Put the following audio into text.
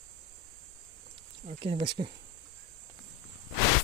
Oke bosku.